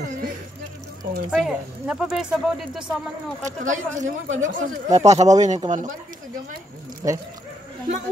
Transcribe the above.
Ay, napabay sabaw dito sa manok. Ato May pa sabawin yung kuman. Eh.